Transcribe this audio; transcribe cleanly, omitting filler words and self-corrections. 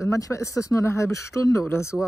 Manchmal ist das nur eine halbe Stunde oder so.